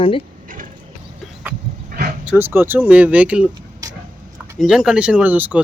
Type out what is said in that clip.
అండి. చూసుకోవచ్చు, మీ vehicle engine condition కూడా చూసుకోవచ్చు.